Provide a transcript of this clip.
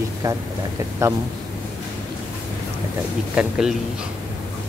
Ikan, ada ketam, ada ikan keli.